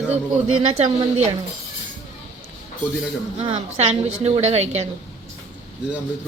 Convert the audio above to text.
ഇത് പുതിന ചമ്മന്തിയാണ്. പുതിന ചമ്മന്തി. ആ, സാൻഡ്വിച്ചിന്റെ കൂടെ കഴിക്കാൻ. ഇത് നമ്മൾ.